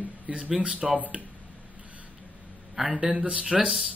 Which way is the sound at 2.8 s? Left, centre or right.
Right.